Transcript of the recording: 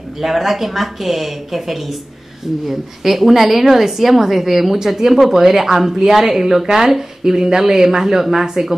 La verdad que más que feliz. Bien. Un anhelo, decíamos, desde mucho tiempo, poder ampliar el local y brindarle más.